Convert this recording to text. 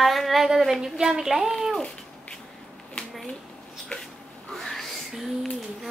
อันแรกก็จะเป็นยุบย่ำอีกแล้ว เห็นไหม นี่